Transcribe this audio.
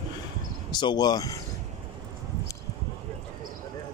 So.